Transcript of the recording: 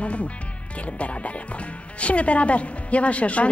Anladın mı? Gelin beraber yapalım. Şimdi beraber yavaş yavaş şöyle.